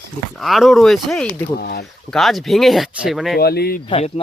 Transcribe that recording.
দেখুন আরো রয়েছে, এই দেখুন গাছ ভেঙে যাচ্ছে, মানে অ্যাকচুয়ালি।